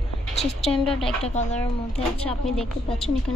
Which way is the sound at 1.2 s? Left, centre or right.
Left.